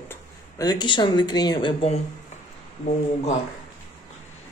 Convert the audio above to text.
Mas aqui Chã de Alecrim é bom lugar.